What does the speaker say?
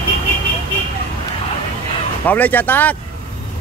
Một ly trà tắc.